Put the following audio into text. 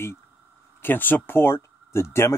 Can support the Democratic.